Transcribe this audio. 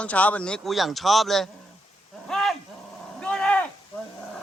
เช้าแบบนี้กูอย่างชอบเลย เฮ้ยดูดิ